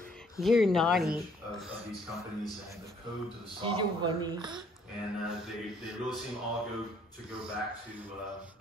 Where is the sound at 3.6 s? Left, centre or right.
Centre.